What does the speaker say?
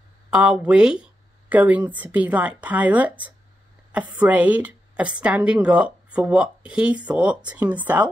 Are we going to be like Pilate, afraid of standing up for what he thought himself?